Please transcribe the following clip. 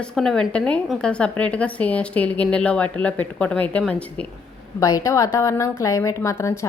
చేసుకున్న వెంటనే ఇంకా సపరేట్గా స్టీల్ గిన్నెలో వాటిల్లో పెట్టుకోవడం అయితే మంచిది. బయట వాతావరణం క్లైమేట్ మాత్రం.